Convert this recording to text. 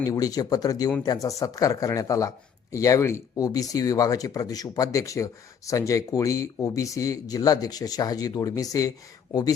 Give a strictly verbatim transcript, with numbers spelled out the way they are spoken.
निवडीचे पत्र देऊन त्यांचा सत्कार करण्यात आला. यावेळी ओबीसी विभागाचे प्रदेश उपाध्यक्ष संजय कोळी, ओबीसी जिल्हाध्यक्ष शहाजी दोडमिसे, ओबीसी.